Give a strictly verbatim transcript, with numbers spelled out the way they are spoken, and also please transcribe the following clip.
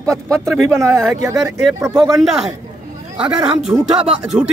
पत्र भी बनाया है कि अगर ये प्रोपोगंडा है, अगर हम झूठा झूठी।